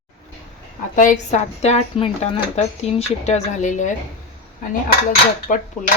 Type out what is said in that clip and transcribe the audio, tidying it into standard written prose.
आता एक 7 ते 8 मिनटानंतर 3 शिट्ट्या झालेल्या आहेत आणि आपला झटपट पुलाव.